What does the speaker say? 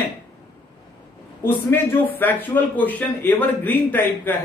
उसमें जो factual question evergreen type का।